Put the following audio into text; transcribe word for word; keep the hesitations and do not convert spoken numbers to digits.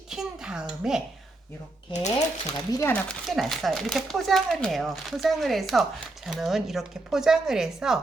식힌 다음에 이렇게 제가 미리 하나 포장해놨어요. 이렇게 포장을 해요. 포장을 해서 저는 이렇게 포장을 해서.